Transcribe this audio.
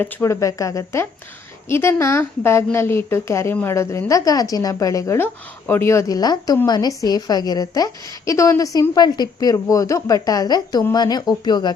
ಬಿಡಬೇಕಾಗತ್ತೆ. ಇದನ್ನು ಬ್ಯಾಗ್ನಲ್ಲಿ ಇಟ್ಟು ಕ್ಯಾರಿ ಮಾಡೋದ್ರಿಂದ ಗಾಜಿನ ಬಳೆಗಳು ಒಡೆಯೋದಿಲ್ಲ, ತುಂಬಾ ಸೇಫ್ ಆಗಿರುತ್ತೆ. ಇದು ಒಂದು ಸಿಂಪಲ್ ಟಿಪ್ ಇರ್ಬೋದು, ಬಟ್ ಆದರೆ ತುಂಬಾ ಉಪಯೋಗ.